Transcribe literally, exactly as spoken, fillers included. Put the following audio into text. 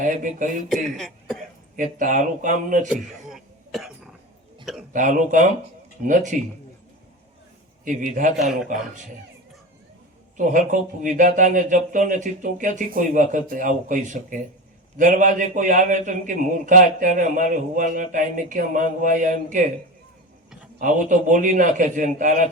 સાહેબે કહ્યું કે એ તારું કામ નથી, તારું કામ નથી, એ વિધાતાનું કામ છે. તું હરખો વિધાતાને જપતો નથી, તું ક્યાંથી કોઈ વખત આવું કહી શકે? દરવાજે કોઈ આવે તો એમ કે મૂર્ખા, અત્યારે અમારે હુવાના ટાઈમે ક્યાં માંગવા આવ્યા, એમ કે આવું તો બોલી નાખે છે. અને તારા.